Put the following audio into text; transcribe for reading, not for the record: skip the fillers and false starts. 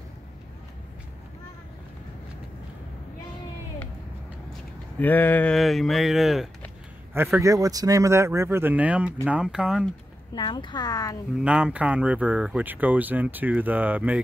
Yay, you made it. I forget what's the name of that river, the Namkham? Namkham. Namkham River, which goes into the